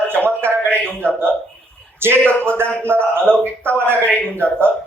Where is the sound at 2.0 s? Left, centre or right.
Right.